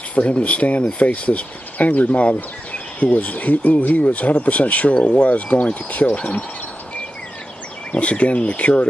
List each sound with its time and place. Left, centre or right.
0.1 s speech: left
7.9 s speech: left